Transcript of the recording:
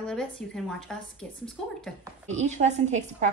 A little bit so you can watch us get some schoolwork done. Each lesson takes approximately